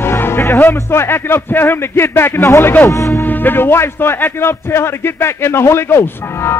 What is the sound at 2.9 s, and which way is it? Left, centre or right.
Speech, left.